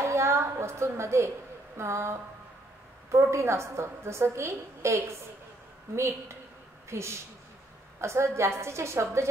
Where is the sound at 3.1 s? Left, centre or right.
Right.